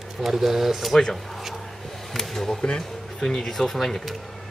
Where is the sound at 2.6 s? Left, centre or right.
Centre.